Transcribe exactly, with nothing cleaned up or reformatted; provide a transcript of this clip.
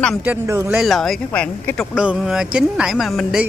Nằm trên đường Lê Lợi các bạn, cái trục đường chính nãy mà mình đi.